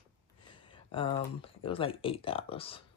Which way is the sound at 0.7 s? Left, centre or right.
Centre.